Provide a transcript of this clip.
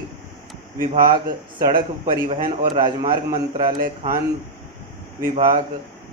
विभाग, सड़क परिवहन और राजमार्ग मंत्रालय, खान विभाग।